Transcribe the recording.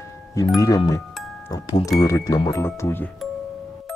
Y mírame, a punto de reclamar la tuya.